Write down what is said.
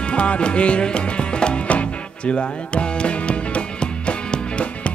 Party till I die.